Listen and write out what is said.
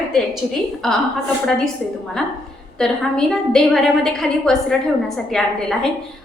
ते ॲक्च्युली हा कपडा दिसतोय तुम्हाला, तर हा मी ना देव्हाऱ्यामध्ये खाली वस्त्र ठेवण्यासाठी आणलेला आहे.